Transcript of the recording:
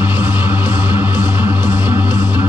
(no speech)